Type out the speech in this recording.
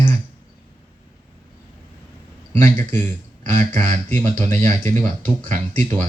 าก นั่นก็คืออาการที่มันทนได้ยากจะเรียกว่าทุกขังที่ตัว